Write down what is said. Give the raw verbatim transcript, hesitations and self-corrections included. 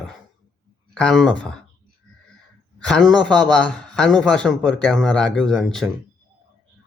খান্নফা খান্নফা বা খানুফা সম্পর্কে আপনারা আগেও জানছেন।